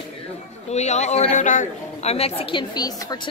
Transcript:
We all ordered our Mexican feast for tonight.